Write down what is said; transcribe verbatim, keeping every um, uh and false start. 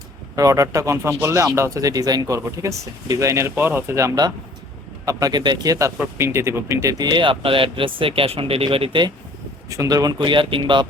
অর্ডারটা কনফার্ম করলে আমরা হচ্ছে যে ডিজাইন করব, ঠিক আছে? ডিজাইনের পর হচ্ছে যে আমরা আপনাকে দেখিয়ে তারপর প্রিন্টে দিব। প্রিন্টে দিয়ে আপনার অ্যাড্রেসে ক্যাশ অন ডেলিভারিতে সুন্দরবন কুরিয়ার কিংবা।